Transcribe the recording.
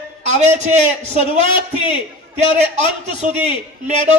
આવે છે શરૂઆતથી ત્યારે અંત સુધી મેડલ.